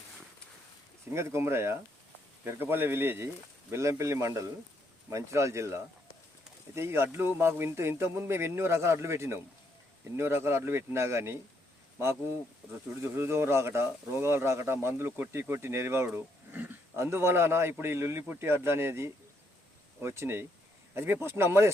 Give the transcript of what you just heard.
Singathi Kumaraiah, Perakapalli village, Bellampalli mandal, Mancherial జిల్లా. అయితే ఈ అడ్లు మాకు ఇంతకుముందు మేము ఎన్నో రకాల అడ్లు పెట్టినాం. ఎన్నో రకాల అడ్లు పెట్టినా కానీ మాకు రుజువు రాకట, రోగాలు రాకట, మందులు కొట్టి కొట్టి నెరివాడు. అందువలన ఇప్పుడు ఈ లుల్లిపుట్టి అడ్లు అనేది వచ్చినాయి. అది మేము ఫస్ట్ నమ్మలేదు.